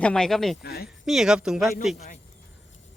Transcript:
ทำไมครับนี่ ไหน นี่ครับถุงพลาสติก ไล่นกไง